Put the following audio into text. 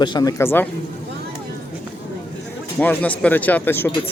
Ще не казав. Можна сперечатись щодо.